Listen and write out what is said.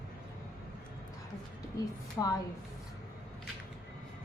35.